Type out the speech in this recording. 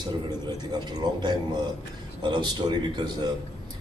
Sir ಹೇಳಿದ್ರು, I think after long time love story, because.